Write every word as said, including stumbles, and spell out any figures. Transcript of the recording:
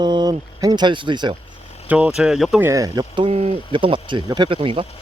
형님 차일 수도 있어요. 저 제 옆동에, 옆동, 옆동 맞지? 옆에 백동인가?